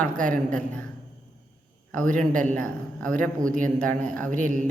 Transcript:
ആൾക്കാരുണ്ടല്ലോ, അവരുണ്ടല്ലോ, അവരെ പൂതി എന്താണ്? അവരെല്ലാം.